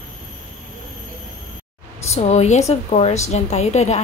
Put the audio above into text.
So, yes, of course, dyan tayo dadaan.